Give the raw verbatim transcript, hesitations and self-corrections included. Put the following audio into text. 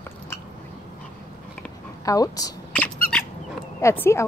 Out. Etsy, out.